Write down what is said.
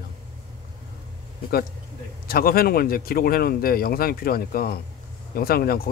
그러니까 작업해 놓은 걸 이제 기록을 해 놓는데 영상이 필요하니까 영상을 그냥.